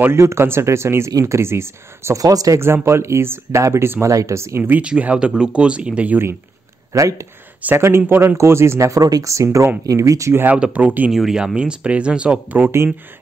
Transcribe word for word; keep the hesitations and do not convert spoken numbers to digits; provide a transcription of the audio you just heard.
Solute concentration is increases. So first example is diabetes mellitus, in which you have the glucose in the urine, right? Second important cause is nephrotic syndrome, in which you have the proteinuria, means presence of protein.